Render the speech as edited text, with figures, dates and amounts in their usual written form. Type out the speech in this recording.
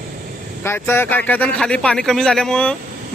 काय काय काय जण खाली पाणी कमी झाल्यामुळं.